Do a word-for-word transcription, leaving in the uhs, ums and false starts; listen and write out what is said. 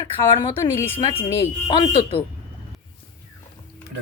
খাওয়ার মতন ইলিশ মাছ নেই অন্তত।